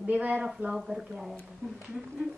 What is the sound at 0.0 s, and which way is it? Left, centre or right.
Speech, right.